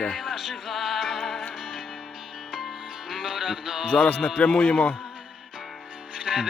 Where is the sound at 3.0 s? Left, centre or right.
Centre.